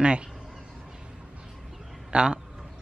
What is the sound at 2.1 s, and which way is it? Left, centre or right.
Speech, right.